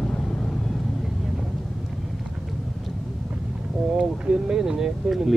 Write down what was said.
អូឃ្លានមែននេះឃ្លាន។